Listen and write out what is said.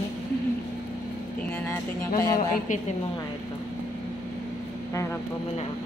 Tingnan natin yung kaya ba. Ipitin mo nga ito. Para po muna ako.